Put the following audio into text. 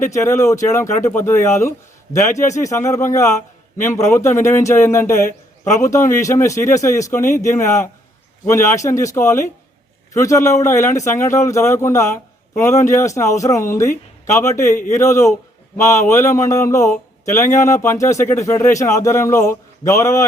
చర్యలు చేయడం కరెక్ట్ పద్ధతి కాదు. దయచేసి ఈ సందర్భంగా మేము ప్రభుత్వం విన్నవించేది ఏంటంటే, ప్రభుత్వం ఈ విషయమే సీరియస్గా తీసుకొని దీని మీద కొంచెం యాక్షన్ తీసుకోవాలి. ఫ్యూచర్లో కూడా ఇలాంటి సంఘటనలు జరగకుండా పునరుద్ధరణ చేయాల్సిన అవసరం ఉంది. కాబట్టి ఈరోజు మా ఓదెల మండలంలో తెలంగాణ పంచాయత్ సెక్రటరీ ఫెడరేషన్ ఆధ్వర్యంలో గౌరవ